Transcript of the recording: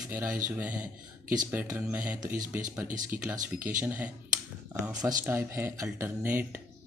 Arise हुए हैं, किस पैटर्न में है, तो इस बेस पर इसकी क्लासिफिकेशन है। फर्स्ट टाइप है अल्टरनेट।